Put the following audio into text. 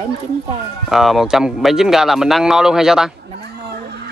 179k. 179k là mình ăn no luôn hay sao ta? Mình ăn no luôn.